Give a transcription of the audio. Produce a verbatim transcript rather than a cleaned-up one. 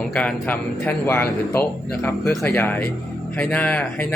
ของการทำแท่นวางหรือโต๊ะนะครับ เพื่อขยายให้หน้าให้หน้า